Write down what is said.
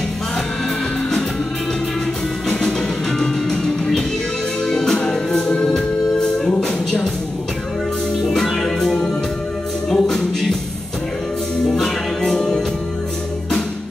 O mar é morro, morro de amor. O mar é morro, morro de fé. O mar é morro.